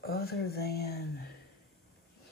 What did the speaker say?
Other than